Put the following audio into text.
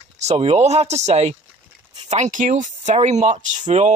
So we all have to say thank you very much for your